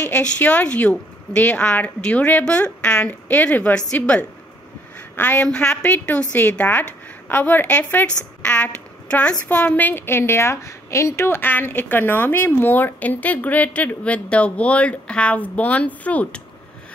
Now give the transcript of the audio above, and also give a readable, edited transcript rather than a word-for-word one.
Assure you, they are durable and irreversible. I am happy to say that our efforts at transforming India into an economy more integrated with the world have borne fruit.